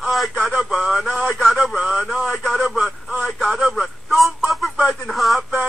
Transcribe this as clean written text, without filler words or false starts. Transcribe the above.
I gotta run, I gotta run, I gotta run, I gotta run. Don't buffer fries and hot.